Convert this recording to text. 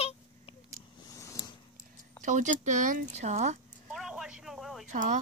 자, 어쨌든, 자. 뭐라고 하시는 거예요? 자.